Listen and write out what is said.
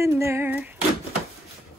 In there.